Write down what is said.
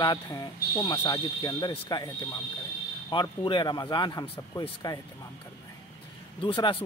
हैं वो मसाजिद के अंदर इसका एहतमाम करें और पूरे रमज़ान हम सबको इसका एहतमाम करना है। दूसरा।